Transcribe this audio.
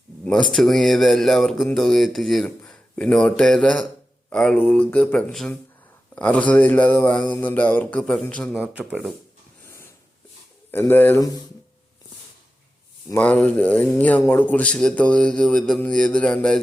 Mustering ചെയ്ത എല്ലാവർക്കും തുക എത്തിച്ചേരും. പിന്നെ ഒട്ടേറെ ആളുകൾക്ക് പെൻഷൻ അർഹതയില്ലാതെ വാങ്ങുന്നുണ്ട്, അവർക്ക് പെൻഷൻ നഷ്ടപ്പെടും. എന്തായാലും ഇനി അങ്ങോട്ട് കുടിശ്ശിക തുകയ്ക്ക് വിതരണം ചെയ്ത്.